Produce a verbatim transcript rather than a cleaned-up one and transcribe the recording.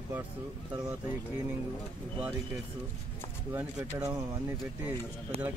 Parts, తర్వాత ఈ cleaning, barricades ఇవన్నీ పెట్టడం, అన్నీ పెట్టి ప్రజలకు.